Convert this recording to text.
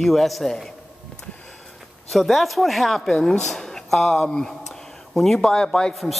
USA. So that's what happens when you buy a bike from